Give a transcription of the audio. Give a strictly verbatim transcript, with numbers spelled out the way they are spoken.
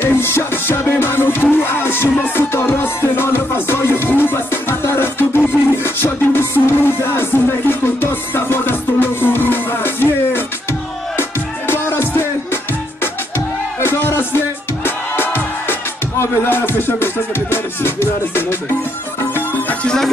امشب شب من و تو است، شما سه تا راست حال فضای خوب است، هر طرف تو ببینی شادی و سرود است، زندگی کوتاست بعد از طلوع غروب است. Yeah. بیدار هستین؟ بیدار هستین؟ ما بیدار هستیم، شکر شکر بیدار هستیم، بیدار هستیم. یک چیزا.